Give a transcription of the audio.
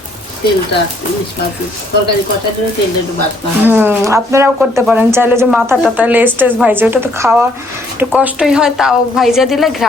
তেলটা ইলিশ মাছের তরকারি কষা দিলে তেলটা একটু বাসনা হয়। আপনারাও করতে পারেন চাইলে, যে মাথাটা তাহলে স্টেজ ভাইজে, ওটা তো খাওয়া একটু কষ্টই হয়, তাও ভাইজা দিলে।